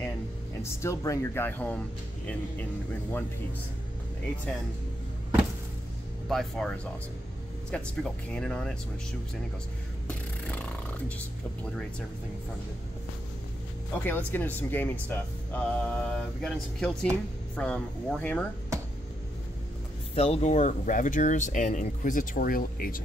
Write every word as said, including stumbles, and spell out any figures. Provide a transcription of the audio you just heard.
And, and still bring your guy home in, in, in one piece. The A ten by far is awesome. It's got this big old cannon on it, so when it shoots in, it goes and just obliterates everything in front of it. Okay, let's get into some gaming stuff. Uh, we got in some Kill Team from Warhammer, Fellgor Ravagers, and Inquisitorial Agents.